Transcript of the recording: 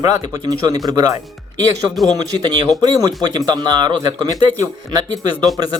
Прибрати, потім нічого не прибирають. І якщо в другому читанні його приймуть, потім там на розгляд комітетів, на підпис до президента.